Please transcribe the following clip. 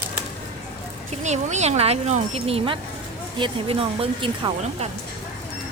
คลิปนี้บ่มีหยังหลายพี่น้อง คลิปนี้มาเฮ็ดให้พี่น้องเบิ่งกินข้าวนำกัน